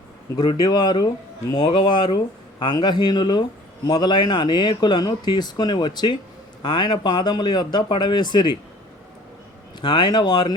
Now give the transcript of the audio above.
గ్రుడ్డివారు, మూగవారు, అంగహీనులు మొదలైన అనేకులను తీసుకుని వచ్చి ఆయన పాదముల యొద్ద పడవేసిరి. ఆయన వారిని.